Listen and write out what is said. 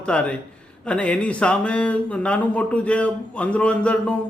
રહે અને એની સામે નાનું મોટું જે અંદરો અંદરનું.